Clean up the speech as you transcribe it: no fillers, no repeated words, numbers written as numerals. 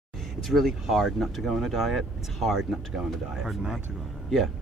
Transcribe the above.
It's really hard not to go on a diet. It's hard not to go on a diet. Hard not to go on a diet. Yeah.